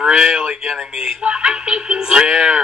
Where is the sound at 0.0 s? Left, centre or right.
Right.